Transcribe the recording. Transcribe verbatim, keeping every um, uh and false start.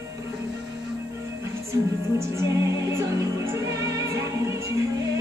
But it's only for today. It's only for today. That in which way.